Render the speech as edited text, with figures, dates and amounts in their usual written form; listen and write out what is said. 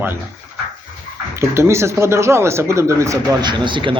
Тобто місяць продержалися, будемо дивитися далі, наскільки.